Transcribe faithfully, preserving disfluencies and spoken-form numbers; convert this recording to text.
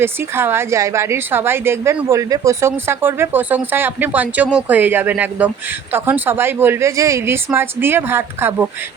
বেশি খাওয়া যায়। বাড়ির সবাই দেখবেন বলবে, প্রশংসা করবে, প্রশংসায় আপনি পঞ্চমুখ হয়ে যাবেন একদম। তখন সবাই বলবে যে ইলিশ মাছ দিয়ে ভাত খাবো।